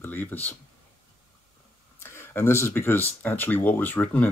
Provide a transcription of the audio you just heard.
Believers. And this is because actually what was written